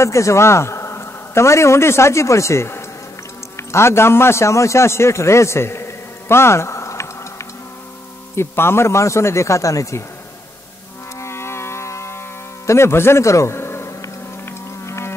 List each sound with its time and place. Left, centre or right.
0.0 s a man's voice: left
8.4 s speech: left
11.1 s insect: left
12.6 s speech: left
14.4 s music: left